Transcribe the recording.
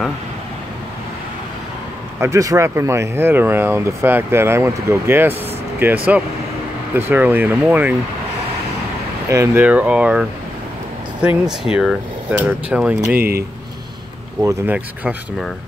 I'm just wrapping my head around the fact that I went to go gas up this early in the morning, and there are things here that are telling me or the next customer.